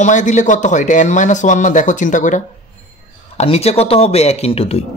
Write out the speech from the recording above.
কমায় দিলে কত হয়? এটা n-1 না? দেখো চিন্তা করে। আর নিচে কত হবে? 1 ইন্টু 2।